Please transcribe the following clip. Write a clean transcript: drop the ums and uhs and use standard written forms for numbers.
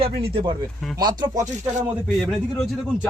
আপনি নিতে পারবেন, মাত্র 25 টাকার মধ্যে পেয়ে যাবেন। এদিকে রয়েছে দেখুন।